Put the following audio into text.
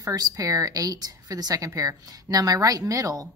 First pair, 8 for the second pair. Now my right middle,